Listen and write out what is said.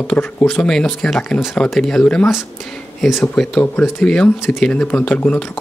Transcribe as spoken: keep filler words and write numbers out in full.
Otro recurso menos que hará que nuestra batería dure más. Eso fue todo por este video. Si tienen de pronto algún otro